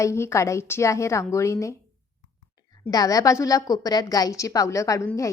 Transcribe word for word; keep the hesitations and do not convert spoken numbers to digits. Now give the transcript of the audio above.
ही काढायची आहे रांगोळीने. डाव्या बाजूला कोपऱ्यात गायीची पावलं काढून घ्यायची.